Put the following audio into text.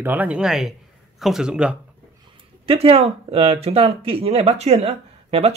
Đó là những ngày không sử dụng được. Tiếp theo chúng ta kỵ những ngày bát chuyên nữa. Ngày bát.